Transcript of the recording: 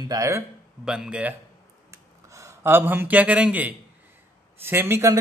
Diode बन गया। अब हम क्या करेंगे, सेमीकंडक्टर।